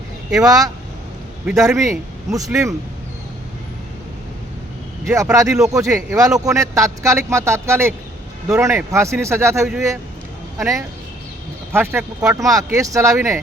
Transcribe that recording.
એવા વિધર્મી મુસ્લિમ જે અપરાધી લોકો છે, એવા લોકોને તાત્કાલિકમાં તાત્કાલિક ધોરણે ફાંસીની સજા થવી જોઈએ અને ફાસ્ટ ટ્રેક કોર્ટમાં કેસ ચલાવીને.